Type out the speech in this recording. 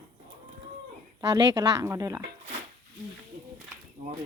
ตาเล่ก็ล้างก่อนเด้อล่ะ